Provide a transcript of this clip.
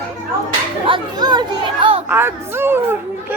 Azzurri, oh. Azzurri!